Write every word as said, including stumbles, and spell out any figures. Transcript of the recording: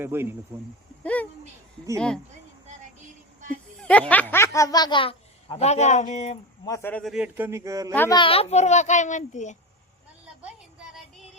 बहिणीला फोन दे मग. बघा. बघा. आता त्याला मी मसाल्याचा रेट कमी कर, लय थांबा, rate लावले. अपूर्वा काय म्हणते? म्हणलं बहीण जरा.